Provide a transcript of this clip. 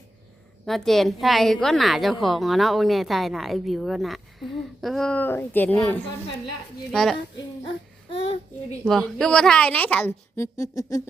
เนาะเจนถ่ายก็หนาเจ้าของอะเนาะองค์เนี่ยถ่ายหนาไอ้บิวก็หนา เอ้ยเจนนี่ ไปละ บ่คือบ่ถ่ายไหนฉัน